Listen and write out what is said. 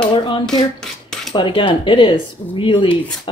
Color on here, but again, it is really